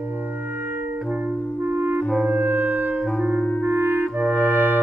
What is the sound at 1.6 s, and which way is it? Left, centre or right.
Clarinet, right.